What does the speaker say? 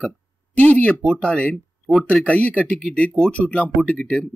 டிவியை போட்டாலே ஒருத்தர் கையை கட்டிக்கிட்டு கோட் ஷூட்லாம் போட்டுக்கிட்டு.